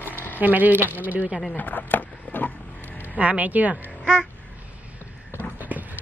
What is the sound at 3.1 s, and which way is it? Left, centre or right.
Speech, right.